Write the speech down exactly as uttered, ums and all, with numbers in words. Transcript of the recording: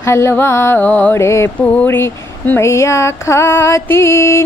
हलवा और पूरी मैया खाती।